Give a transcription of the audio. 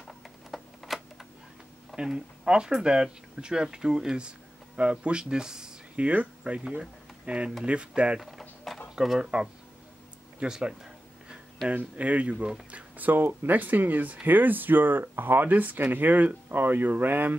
And after that, what you have to do is push this here, right here, and lift that cover up, just like that. And here you go. So next thing is, here's your hard disk and here are your RAM.